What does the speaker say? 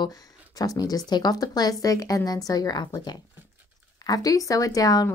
Trust me, just take off the plastic and then sew your applique. After you sew it down